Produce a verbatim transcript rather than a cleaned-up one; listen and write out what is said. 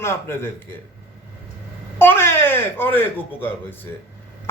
না আপনাদেরকে, অনেক অনেক উপকার হয়েছে।